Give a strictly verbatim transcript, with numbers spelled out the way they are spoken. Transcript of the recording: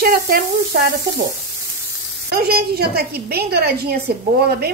Até murchar a cebola. Então, gente, já tá aqui bem douradinha a cebola, bem